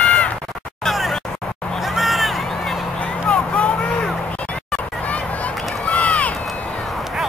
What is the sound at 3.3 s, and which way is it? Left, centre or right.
Vehicle, left.